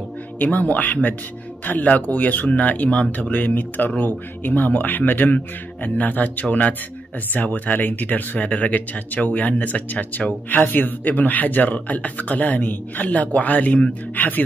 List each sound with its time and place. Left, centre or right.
0.4 s speech: left